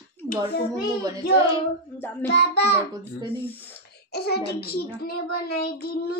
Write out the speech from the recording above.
घरको मोमो भने चाहिँ दामी। घरको जस्तै नै। यसरी खिच्ने बनाइदिनु।